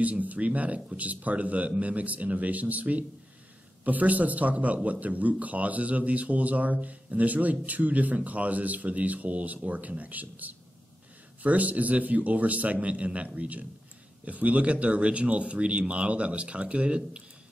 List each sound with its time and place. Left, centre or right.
0.0 s speech: right